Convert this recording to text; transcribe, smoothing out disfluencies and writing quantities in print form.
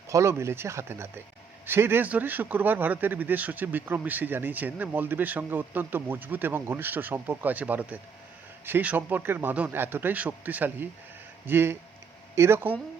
ফলও মিলেছে হাতে নাতে। সেই রেশ ধরে শুক্রবার ভারতের বিদেশ সচিব বিক্রম মিশ্রি জানিয়েছেন, মলদ্বীপের সঙ্গে অত্যন্ত মজবুত এবং ঘনিষ্ঠ সম্পর্ক আছে ভারতের। সেই সম্পর্কের বাঁধন এতটাই শক্তিশালী যে এরকম